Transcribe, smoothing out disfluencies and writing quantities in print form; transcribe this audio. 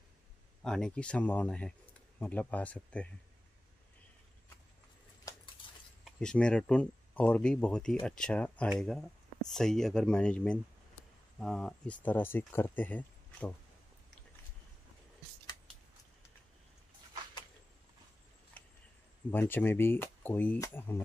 आने की संभावना है, मतलब आ सकते हैं। इसमें रटून और भी बहुत ही अच्छा आएगा, सही अगर मैनेजमेंट इस तरह से करते हैं तो। बंच में भी कोई।